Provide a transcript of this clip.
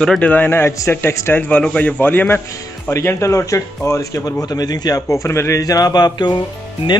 खूबसूरत डिज़ाइन है। HZ textile वालों का ये वॉल्यूम है, ओरिएंटल ऑर्चिड, और इसके ऊपर बहुत अमेजिंग सी आपको ऑफर मिल रही है जनाब। आपको।